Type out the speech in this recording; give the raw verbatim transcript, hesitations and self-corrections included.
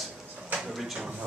The original.